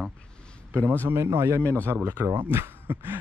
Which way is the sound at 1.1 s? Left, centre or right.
Right.